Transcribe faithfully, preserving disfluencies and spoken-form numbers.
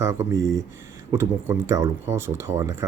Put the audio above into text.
ร่าวๆก็มีวัตถุมงคลเก่าหลวงพ่อโสธรนะครับ